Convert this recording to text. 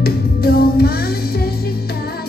Do mamy chcesz i